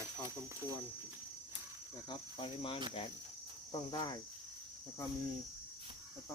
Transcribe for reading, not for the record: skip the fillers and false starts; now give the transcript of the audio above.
ดพอสมควร นะครับ ปริมาณแดดต้องได้ แล้วก็มี